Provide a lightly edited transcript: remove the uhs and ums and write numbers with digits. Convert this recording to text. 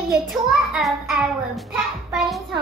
A tour of our pet bunny's home.